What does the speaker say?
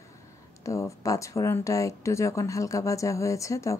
তো পাঁচফোড়নটা একটু যখন হালকা ভাজা হয়েছে তখন।